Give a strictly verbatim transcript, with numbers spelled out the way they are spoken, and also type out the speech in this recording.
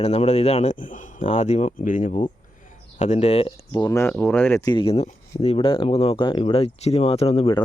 നമ്മുടെ ഇതാണ് ആദ്യം വിരിഞ്ഞ പൂ. അതിന്റെ പൂർണ്ണ പൂർണ്ണതയിലെത്തിയിരിക്കുന്നു. ഇത് ഇവിടെ നമുക്ക് നോക്കാം, ഇവിടെ ഇച്ചിരി മാത്രം ഒന്ന് വിടർന്നു.